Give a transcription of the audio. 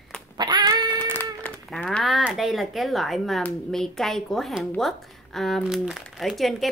Đó, đây là cái loại mà mì cay của Hàn Quốc. Ở trên cái.